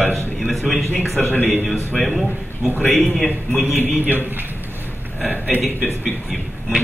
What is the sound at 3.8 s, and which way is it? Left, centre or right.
Speech, right.